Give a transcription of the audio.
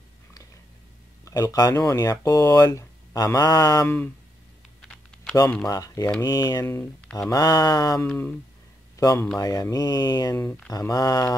القانون يقول أمام ثم يمين، أمام ثم يمين، أمام.